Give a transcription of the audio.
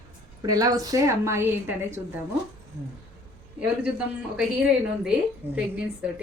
ఇప్పుడు ఎలా వస్తే అమ్మాయి ఏంటనేది చూద్దాము. ఎవరికి చూద్దాం? ఒక హీరోయిన్ ఉంది ప్రెగ్నెన్సీ తోటి.